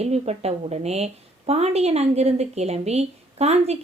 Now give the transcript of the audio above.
கேள்விப்பட்ட உடனே பாண்டியன் அங்கிருந்து கிளம்பி காஞ்சிக்கு.